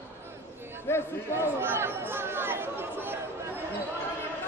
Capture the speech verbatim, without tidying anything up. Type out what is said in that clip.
Sve su faul.